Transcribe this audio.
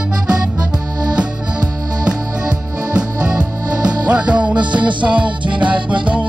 We're gonna sing a song tonight, we're gonna